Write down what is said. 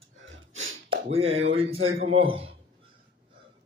We ain't gonna even take them off.